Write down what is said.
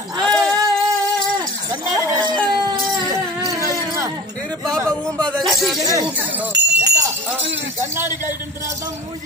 இரு பாப்பா ஊம்பாத. கண்ணாடி கைட்டுன்றனால தான் மூஞ்சி.